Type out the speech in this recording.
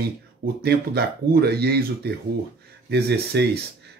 O Tempo da Cura e Eis o Terror. 16.